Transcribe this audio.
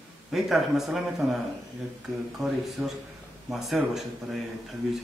و این طرح مسئله می‌تونه یک کار بسیار موثر باشد برای ترویج.